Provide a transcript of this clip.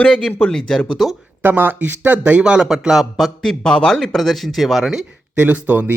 ఊరేగింపుల్ని జరుపుతూ తమ ఇష్ట దైవాల పట్ల భక్తి భావాల్ని ప్రదర్శించేవారని తెలుస్తోంది.